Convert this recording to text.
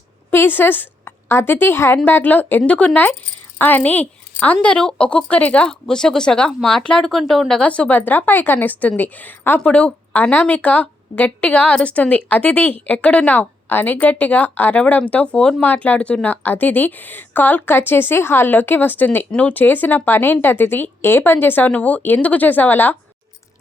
Pieces అతిథి hand బ్యాగ్లో ఎందుకున్నాయి అని అందరూ ఒక్కొక్కరిగా గుసగుసగా మాట్లాడుకుంటూ ఉండగా సుభద్ర పైకనిస్తుంది. అప్పుడు అనామిక గట్టిగా అరుస్తుంది, అతిథి ఎక్కడున్నావు అని గట్టిగా అరవడంతో ఫోన్ మాట్లాడుతున్న అతిథి కాల్ కట్ చేసి హాల్లోకి వస్తుంది. నువ్వు చేసిన పనేంటి అతిథి? ఏ పని చేసావు నువ్వు? ఎందుకు చేసావు అలా?